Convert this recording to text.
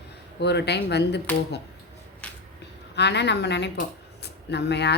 ஒரு டைம் வந்து போகும். ஆனால் நம்ம நினைப்போம், நம்ம யாரும்.